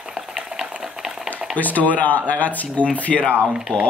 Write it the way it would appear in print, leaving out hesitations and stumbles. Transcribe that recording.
Questo ora, ragazzi, gonfierà un po'.